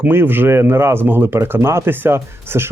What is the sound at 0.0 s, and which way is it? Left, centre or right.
Speech, right.